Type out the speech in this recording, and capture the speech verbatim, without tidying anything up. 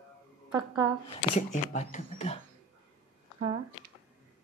पक्का। अच्छा एक बात तो बता। हाँ।